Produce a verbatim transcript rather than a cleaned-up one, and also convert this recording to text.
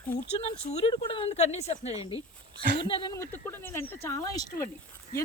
కూర్చున్నాను, సూర్యుడు కూడా నన్ను కన్నేసేస్తున్నాడండి. సూర్యనారాయణ మూర్తికి కూడా నేనంటే చాలా ఇష్టం అండి.